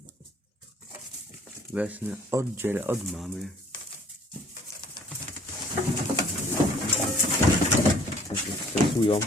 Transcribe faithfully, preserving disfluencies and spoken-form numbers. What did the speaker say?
Wezmę, oddzielę od mamy. Tak się stresują.